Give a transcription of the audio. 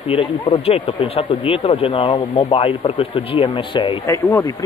Il progetto pensato dietro a General Mobile per questo GM6 è uno dei primi.